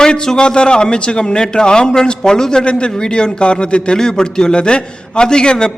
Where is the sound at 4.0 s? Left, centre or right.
Left.